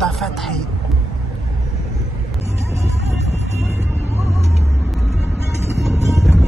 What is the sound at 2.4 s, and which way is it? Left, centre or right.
Music, centre.